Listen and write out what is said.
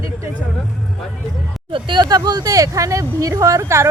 সত্যি কথা বলতে এখানে ভিড় হওয়ার কারণ।